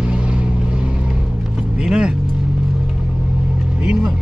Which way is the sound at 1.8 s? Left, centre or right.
Centre.